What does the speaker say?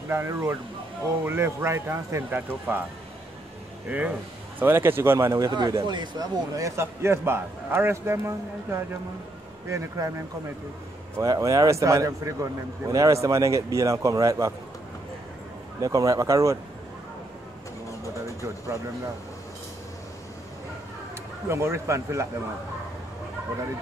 Down the road, go left, right and center to park. Yeah. So when I catch the gunman, what you have to do with them? Police, we move now, yes, sir. Yes, boss. Arrest them, man, and charge them, man. For any crime them committed. When you arrest them, man, them for the gun them. When you arrest them and then get bail and come right back. They come right back a road. No, but that's the judge problem that. You don't go respond to lock them up. But the